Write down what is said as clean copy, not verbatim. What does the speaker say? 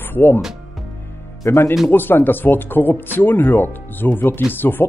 Form. Wenn man in Russland das Wort Korruption hört, so wird dies sofort